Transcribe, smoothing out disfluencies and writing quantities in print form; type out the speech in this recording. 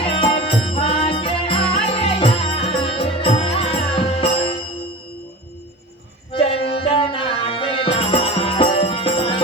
भाग्य आले या घरा. चंदनाचे.